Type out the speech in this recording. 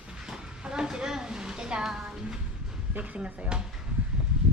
화장실은 짜잔 이렇게 생겼어요.